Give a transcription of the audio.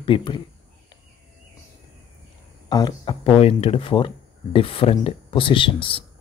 People are appointed for different positions.